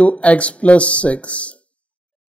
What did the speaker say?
X plus 6.